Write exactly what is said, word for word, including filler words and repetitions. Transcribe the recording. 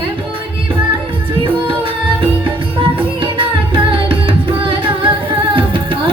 কেমনে বাঁচিব আমি, বাঁচি না তারে ছাড়া।